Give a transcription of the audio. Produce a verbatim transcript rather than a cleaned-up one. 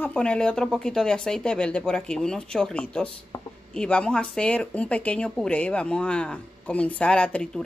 Vamos a ponerle otro poquito de aceite verde por aquí, unos chorritos. Y vamos a hacer un pequeño puré. Vamos a comenzar a triturar.